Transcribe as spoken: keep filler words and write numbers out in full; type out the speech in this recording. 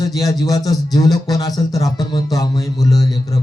या जीवाचं जीवलग कोण असेल तर आपण म्हणतो आम्ही मुलं लेकरं.